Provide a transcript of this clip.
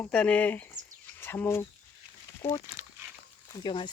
단에 자몽 꽃 구경할.